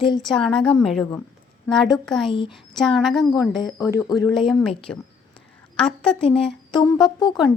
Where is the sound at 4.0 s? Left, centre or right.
Centre.